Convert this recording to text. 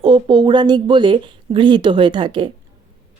ও পৌরাণিক বলে গৃহীত হয়ে থাকে।